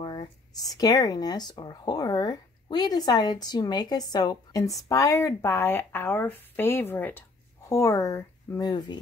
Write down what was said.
Scariness or horror, we decided to make a soap inspired by our favorite horror movie.